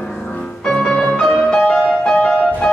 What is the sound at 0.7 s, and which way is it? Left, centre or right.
Music, centre.